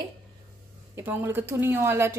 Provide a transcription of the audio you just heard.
இப்போ உங்களுக்கு துணியோ இல்லாட்டி.